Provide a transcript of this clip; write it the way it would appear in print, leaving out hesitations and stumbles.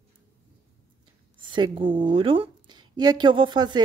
Seguro. E aqui eu vou fazer